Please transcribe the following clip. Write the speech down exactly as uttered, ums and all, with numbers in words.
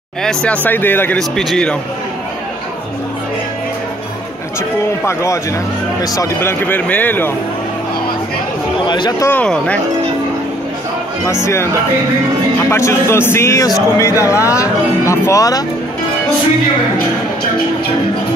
Essa é a saideira que eles pediram. É tipo um pagode, né? O pessoal de branco e vermelho, ó. Mas já tô, né? Passeando aqui. A parte dos docinhos, comida lá, lá fora.